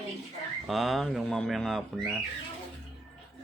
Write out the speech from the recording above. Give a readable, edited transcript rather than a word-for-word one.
Ah, hanggang mamayang hapon na.